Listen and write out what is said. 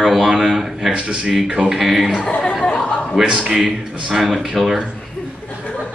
Marijuana, ecstasy, cocaine, whiskey, the silent killer.